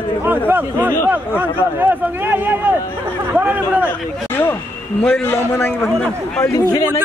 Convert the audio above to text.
मैले लमनाङ्गी भन्दा।